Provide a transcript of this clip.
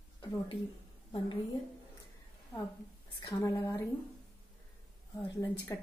रोटी बन रही है, अब बस खाना लगा रही हूँ और लंच का।